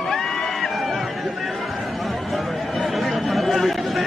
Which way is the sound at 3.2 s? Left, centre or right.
Centre.